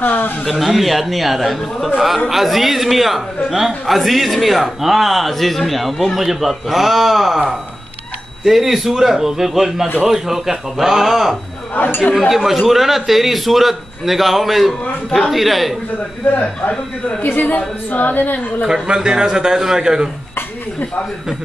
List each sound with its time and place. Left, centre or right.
0.0 s speech: left
0.5 s a man's voice: centre
11.7 s speech: left
12.2 s a man's voice: centre
14.7 s a man's voice: centre
15.3 s a man's voice: centre
17.2 s speech: left
18.7 s a man's voice: centre